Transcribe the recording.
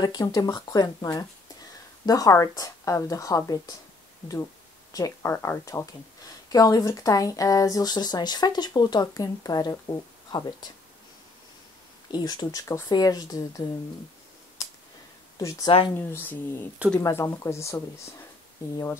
Aqui um tema recorrente, não é? The Heart of the Hobbit, do J.R.R. Tolkien, que é um livro que tem as ilustrações feitas pelo Tolkien para o Hobbit. E os estudos que ele fez dos desenhos e tudo e mais alguma coisa sobre isso. E eu